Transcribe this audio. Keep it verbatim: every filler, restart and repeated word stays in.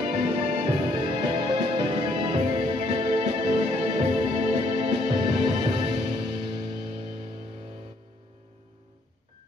(no speech)